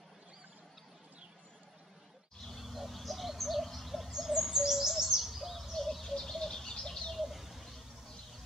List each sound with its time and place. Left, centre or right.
2.5 s a sound: centre
2.9 s turkey: centre
4.4 s bird: centre
5.7 s bird: centre
7.2 s bird: centre